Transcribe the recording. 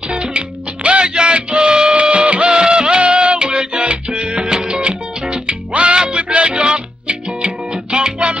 We jẹ ife o, we jẹ ife. Wa gbe ible jọ, ọkpọ.